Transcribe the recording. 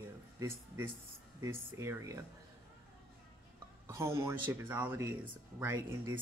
This area. Home ownership is all it is right in this.